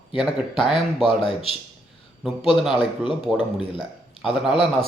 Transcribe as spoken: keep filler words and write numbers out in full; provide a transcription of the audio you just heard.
எனக்கு டைம் பார்டாயிடுச்சு, முப்பது நாளைக்குள்ளே போட முடியலை. அதனால் நான்.